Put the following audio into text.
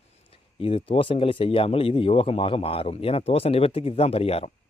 இது தோஷங்களை செய்யாமல் இது யோகமாக மாறும். ஏன்னா தோஷ நிவர்த்திக்கு இதுதான் பரிகாரம்.